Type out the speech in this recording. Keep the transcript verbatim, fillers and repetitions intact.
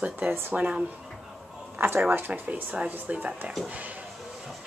With this when I'm after I wash my face, so I just leave that there.